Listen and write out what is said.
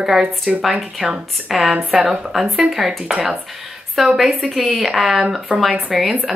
Regards to bank account setup and SIM card details. So basically, from my experience, and